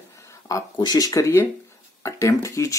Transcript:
आप कोशिश करिए, अटेम्प्ट कीजिए।